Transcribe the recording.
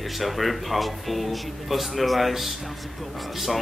It's a very powerful, personalized song.